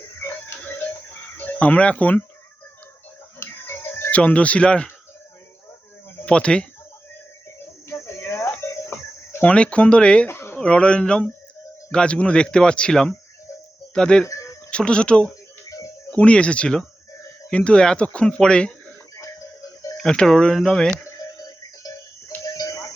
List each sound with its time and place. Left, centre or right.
0.2 s a sound: left
1.5 s speech: centre
3.4 s music: left
4.1 s speech: centre
6.2 s speech: centre
7.9 s a sound: left
9.4 s speech: centre
10.2 s a sound: left
10.6 s speech: centre
14.3 s music: left
14.7 s speech: centre
20.0 s speech: centre
22.4 s a sound: left